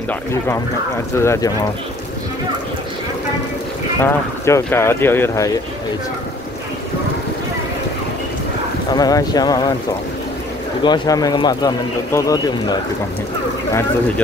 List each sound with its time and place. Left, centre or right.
0.1 s speech: centre
4.0 s speech: centre
8.9 s speech: centre
10.8 s speech: centre